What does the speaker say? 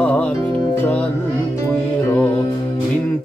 Min tan pui ro min.